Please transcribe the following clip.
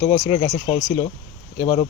বছরের গাছে ফল ছিল, এবারও।